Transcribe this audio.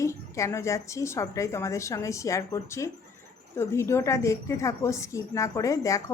কেন যাচ্ছি সবটাই তোমাদের সঙ্গে শেয়ার করছি। তো ভিডিওটা দেখতে থাকো, স্কিপ না করে দেখো।